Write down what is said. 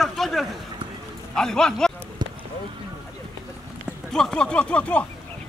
Allez, one, one. Trois, trois, trois, trois, trois.